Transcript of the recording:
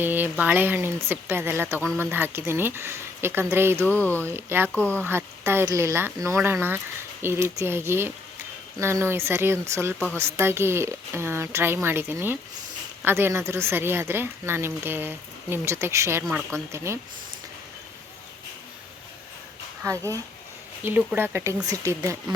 ಬಾಳೆಹಣ್ಣಿನ ಸಿಪ್ಪೆ ಅದೆಲ್ಲ ತೊಗೊಂಡು ಬಂದು ಹಾಕಿದ್ದೀನಿ. ಯಾಕಂದರೆ ಇದು ಯಾಕೋ ಹತ್ತಾ ಇರಲಿಲ್ಲ. ನೋಡೋಣ, ಈ ರೀತಿಯಾಗಿ ನಾನು ಈ ಸರಿ ಒಂದು ಸ್ವಲ್ಪ ಹೊಸದಾಗಿ ಟ್ರೈ ಮಾಡಿದ್ದೀನಿ. ಅದೇನಾದರೂ ಸರಿಯಾದರೆ ನಾನು ನಿಮಗೆ ನಿಮ್ಮ ಜೊತೆಗೆ ಶೇರ್ ಮಾಡ್ಕೊತೀನಿ. ಹಾಗೆ ಇಲ್ಲೂ ಕೂಡ ಕಟಿಂಗ್ಸ್ ಇಟ್ಟಿದ್ದೆ.